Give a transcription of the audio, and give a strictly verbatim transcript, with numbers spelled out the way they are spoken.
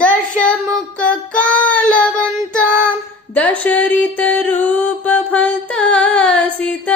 ದಶಮುಖ ಕಾಲವಂತ. ದಶರಿತ ರೂಪ ಭರ್ತ.